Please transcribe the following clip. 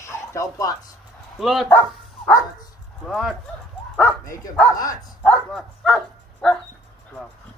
Tell him Platz. Platz. Platz. Platz. Make him Platz. Platz. Platz.